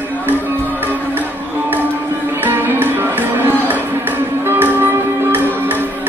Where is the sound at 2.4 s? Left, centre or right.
Right.